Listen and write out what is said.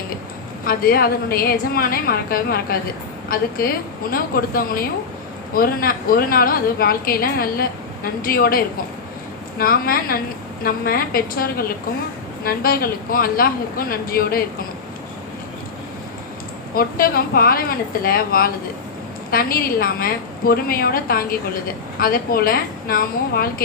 அது அதனுடைய எஜமானை மறக்கவே மறக்காது. அதுக்கு உணவு கொடுத்தவங்களையும் ஒரு நாளும் அது வாழ்க்கையில் நல்ல நன்றியோடு இருக்கும். நாம் நம்ம பெற்றோர்களுக்கும் நண்பர்களுக்கும் அல்லாஹுக்கும் நன்றியோடு இருக்கணும். ஒட்டகம் பாலைவனத்தில் வாழுது, தண்ணீர் இல்லாமல் பொறுமையோடு தாங்கிக் கொள்ளுது. அதே போல் நாமும் வாழ்க்கை.